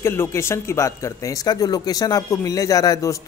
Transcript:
इसके लोकेशन की बात करते हैं। इसका जो लोकेशन आपको मिलने जा रहा है दोस्तों।